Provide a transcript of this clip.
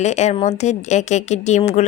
এর মধ্যে একে একে ডিমগুলো।